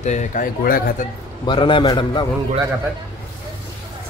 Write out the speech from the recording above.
ते काय गोळ्या खातात, बरं नाही मॅडमला म्हणून गोळ्या खातात.